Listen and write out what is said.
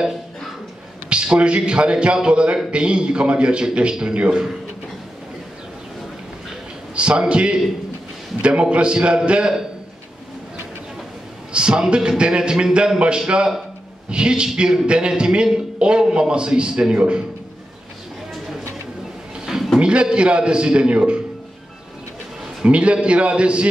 Psikolojik harekat olarak beyin yıkama gerçekleştiriliyor. Sanki demokrasilerde sandık denetiminden başka hiçbir denetimin olmaması isteniyor. Millet iradesi deniyor. Millet iradesi.